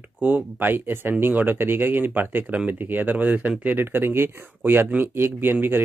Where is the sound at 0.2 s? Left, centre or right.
Right.